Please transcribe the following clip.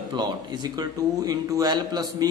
Plot is equal to into L plus B.